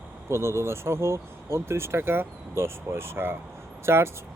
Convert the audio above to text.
প্রণোদনা সহ 29 টাকা 10 পয়সা। চার্জ।